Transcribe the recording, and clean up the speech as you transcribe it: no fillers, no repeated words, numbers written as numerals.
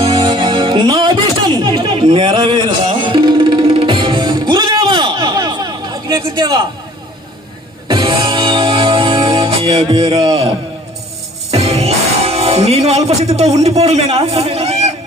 నా అభీష్టం నెరవేరదా? గురుదేవా! ఆజ్ఞ గురుదేవా. బీరా. నేను అల్పశక్తితో ఉండిపోవడమేనా?